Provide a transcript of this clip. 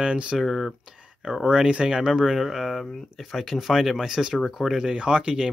Or anything. I remember, if I can find it, my sister recorded a hockey game.